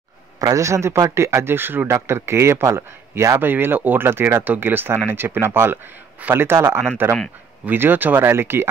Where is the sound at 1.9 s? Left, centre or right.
Right.